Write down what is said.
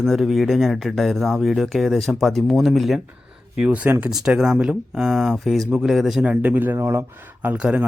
ഒരു വീഡിയോ ഞാൻ ഇട്ടിട്ടുണ്ടായിരുന്നു. ആ വീഡിയോക്ക് ഏകദേശം 13 മില്യൺ വ്യൂസ് എനിക്ക് ഇൻസ്റ്റാഗ്രാമിലും ഫേസ്ബുക്കിൽ ഏകദേശം 2 മില്യണോളം ആൾക്കാരും.